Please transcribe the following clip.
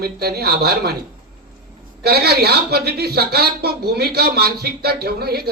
निमित्ताने आभार मानेन, कारण का ह्या पद्धती सकारात्मक भूमिका, मानसिकता ठेवणं हे.